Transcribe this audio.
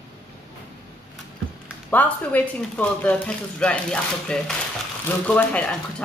Whilst we're waiting for the petals to dry in the apple tray, we'll go ahead and cut